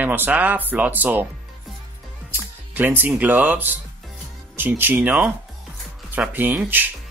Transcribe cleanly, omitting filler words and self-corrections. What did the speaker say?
Tenemos a Floatzel, Cleansing Gloves, Chinchino, Trapinch.